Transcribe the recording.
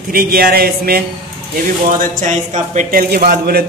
3 gear है इसमें, ये भी बहुत अच्छा है। इसका पेट्रोल की बात बोले।